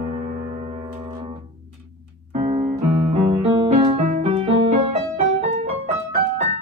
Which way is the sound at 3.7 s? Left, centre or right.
Centre.